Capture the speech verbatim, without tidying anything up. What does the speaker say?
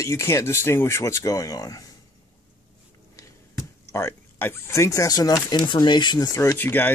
You can't distinguish what's going on. All right, I think that's enough information to throw at you guys.